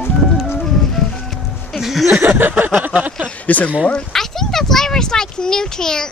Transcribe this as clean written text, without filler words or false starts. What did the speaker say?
Is there more? I think the flavor's like nutrients.